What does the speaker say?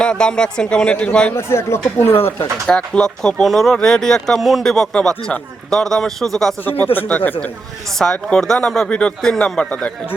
দাম রাখছেন কেমন এটির ভাই? 1,15,000 টাকা। 1,15,000 রেডি একটা মুন্ডি বকনা বাচ্চা। দরদামের সুযোগ আছে তো প্রত্যেকটা ক্ষেত্রে। সাইড করে দেন, আমরা ভিডিওর 3 নাম্বারটা দেখাই।